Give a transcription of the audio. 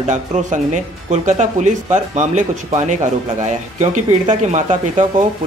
डॉक्टरों संघ ने कोलकाता पुलिस पर मामले को छिपाने का आरोप लगाया है, क्योंकि पीड़िता के माता पिता को।